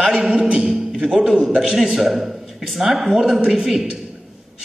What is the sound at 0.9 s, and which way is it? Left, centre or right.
Speech, right.